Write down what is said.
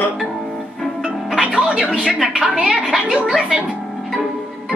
I told you we shouldn't have come here, and you listened!